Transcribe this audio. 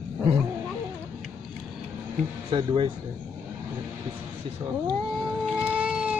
Sideways eh. Si.